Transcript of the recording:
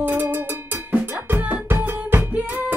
La planta de mi tierra.